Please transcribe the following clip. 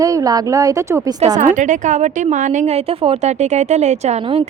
ఈ వ్లాగ్ లో అయితే చూపిస్తాను. సాటర్డే కాబట్టి మార్నింగ్ అయితే 4:30కి అయితే లేచాను.